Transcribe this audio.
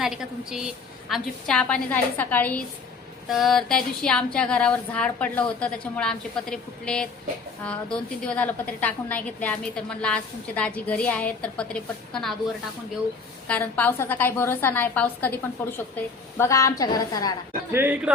झाली का तुमची? आमची चहा पाणी झाली सकाळीच. तर त्या दिवशी आमच्या घरावर झाड पडलं होतं, त्याच्यामुळे आमचे पत्रे फुटलेत. 2-3 दिवस झालं पत्रे टाकून नाही घेतले आम्ही. तर म्हणलं आज तुमचे दाजी घरी आहेत, तर पत्रे पटकन आदूवर टाकून घेऊ, कारण पावसाचा काही भरोसा नाही, पाऊस कधी पण पडू शकतोय. बघा आमच्या घराचा राडा. हे इकडं.